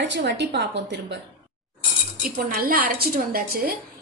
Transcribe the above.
அரைச்ச வாட்டி பார்ப்போம் திரும்ப. இப்போ நல்லா அரைச்சிட்டு வந்தாச்சு.